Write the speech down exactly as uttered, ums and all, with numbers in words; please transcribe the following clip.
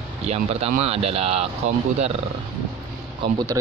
Yang pertama adalah komputer. Komputer.